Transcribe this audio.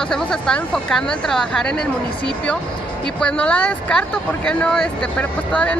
Nos hemos estado enfocando en trabajar en el municipio y pues no la descarto, ¿por qué no? Pero pues todavía